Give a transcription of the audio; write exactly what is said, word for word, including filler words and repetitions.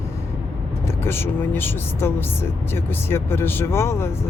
Та кажу, мені щось стало все, якось я переживала за.